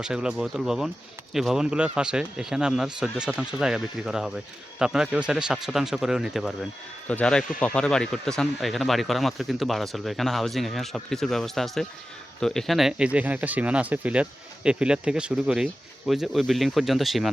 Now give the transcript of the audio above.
এগুলো বহুতল ভবন। এই ভবনগুলোর পাশে এখানে আপনার 14% জায়গা বিক্রি করা হবে। তো আপনারা কেউ চাইলে 7% করেও নিতে পারবেন। তো যারা একটু প্রপারে বাড়ি করতে চান, এখানে বাড়ি করা মাত্র কিন্তু ভাড়া চলবে। এখানে হাউজিং, এখানে সব কিছুর ব্যবস্থা আছে। তো এখানে এই যে এখানে একটা সীমানা আছে পিলার, এই পিলার থেকে শুরু করি ওই যে ওই বিল্ডিং পর্যন্ত সীমানা।